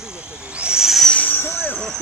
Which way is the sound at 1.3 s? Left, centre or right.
Left.